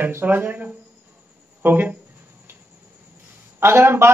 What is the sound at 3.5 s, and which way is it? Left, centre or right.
Speech, right.